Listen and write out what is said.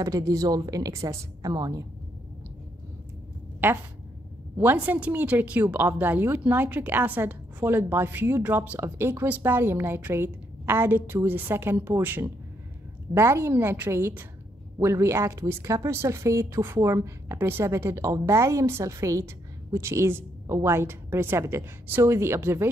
Dissolve in excess ammonia. F. 1 centimeter cube of dilute nitric acid followed by few drops of aqueous barium nitrate added to the second portion. Barium nitrate will react with copper sulfate to form a precipitate of barium sulfate, which is a white precipitate. So the observation